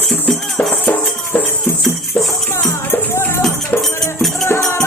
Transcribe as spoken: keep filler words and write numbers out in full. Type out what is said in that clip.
అమ్మ, అడిగోరా.